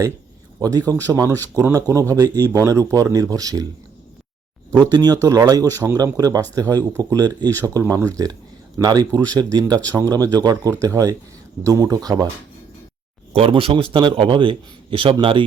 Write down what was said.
অধিকাংশ মানুষ কোনো না কোনোভাবে এই বনের উপর নির্ভরশীল। প্রতিনিয়ত লড়াই ও সংগ্রাম করে বাঁচতে হয় উপকূলের এই সকল মানুষদের। নারী পুরুষের দিনরাত সংগ্রামে জোগাড় করতে হয় দুমুঠো খাবার। কর্মসংস্থানের অভাবে এসব নারী।